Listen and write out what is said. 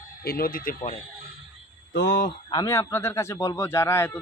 এই নদীতে পড়ে। তো আমি আপনাদের কাছে বলবো, যারা এত